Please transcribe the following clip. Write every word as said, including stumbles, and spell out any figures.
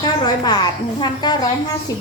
เก้าร้อย บาท หนึ่งพันเก้าร้อยห้าสิบ